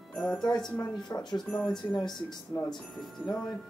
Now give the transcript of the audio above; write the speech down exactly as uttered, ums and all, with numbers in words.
Uh, data manufacturers nineteen oh six to nineteen fifty-nine.